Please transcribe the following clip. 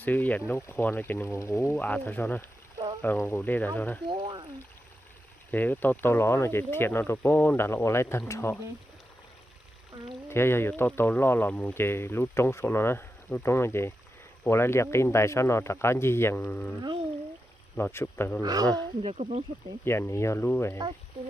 Xứ hiện nó khoan nó chỉ ngủ ngủ à thật sao nó ngủ ngủ đây là sao nó thì tao tao ló nó chỉ thiệt nó đồ bốn đã là lấy thân thọ thế giờ tao tao lo là mù chỉ lú trống số nó nè lú trống nó chỉ ô lại liệt cái tài sao nó tất cả gì dạng nó chụp tới nó nè giờ này giờ lú về.